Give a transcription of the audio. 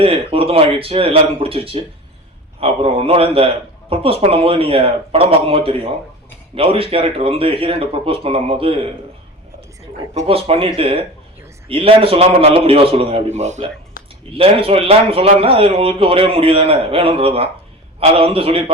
பொருத்தமாகிடுச்சு, எல்லாருக்கும் பிடிச்சிருச்சு. அப்புறம் இன்னொன்று, இந்த ப்ரப்போஸ் பண்ணும்போது நீங்கள் படம் பார்க்கும்போது தெரியும், கௌரிஷ் கேரக்டர் வந்து ஹீரோயின்ட்ட ப்ரப்போஸ் பண்ணும்போது ப்ரப்போஸ் பண்ணிட்டு இல்லைன்னு சொல்லாமல் நல்ல முடிவாக சொல்லுங்கள் அப்படிம்பாப்புல. இல்லைன்னு சொல்லான்னா அது உங்களுக்கு ஒரே முடிவு தானே, வேணுன்றது தான். அதை வந்து சொல்லியிருப்பாங்க.